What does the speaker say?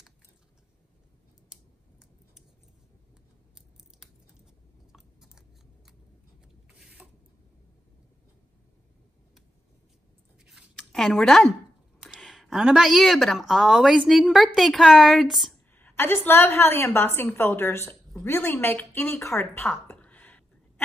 And we're done. I don't know about you, but I'm always needing birthday cards. I just love how the embossing folders really make any card pop.